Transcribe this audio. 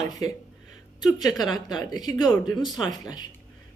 Harfi. Türkçe karakterdeki gördüğümüz harfler.